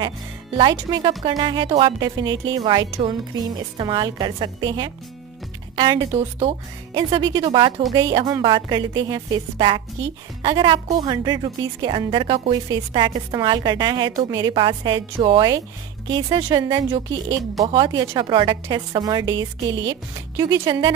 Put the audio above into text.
Light makeup करना है तो आप definitely white tone cream इस्तेमाल कर सकते हैं। एंड दोस्तों, इन सभी की तो बात हो गई, अब हम बात कर लेते हैं फेस पैक की। अगर आपको 100 रुपीज़ के अंदर का कोई फेस पैक इस्तेमाल करना है तो मेरे पास है जॉय केसर चंदन, जो कि एक बहुत ही अच्छा प्रोडक्ट है समर डेज़ के लिए, क्योंकि चंदन।